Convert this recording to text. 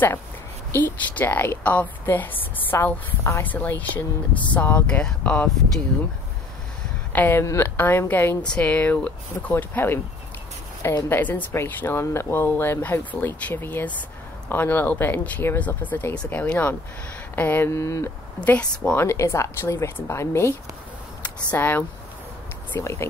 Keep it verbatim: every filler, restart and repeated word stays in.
So, each day of this self-isolation saga of doom, um, I am going to record a poem um, that is inspirational and that will um, hopefully chivvy us on a little bit and cheer us up as the days are going on. Um, this one is actually written by me, so see what you think.